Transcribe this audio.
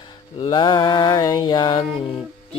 La.